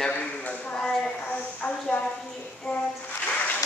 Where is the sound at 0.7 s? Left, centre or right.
Centre.